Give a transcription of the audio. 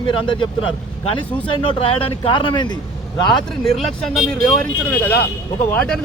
మీరు అందరు చెప్తున్నారు. కానీ సూసైడ్ నోట్ రాయడానికి కారణమైంది రాత్రి నిర్లక్ష్యంగా మీరు వ్యవహరించడమే కదా. ఒక వార్డెన్.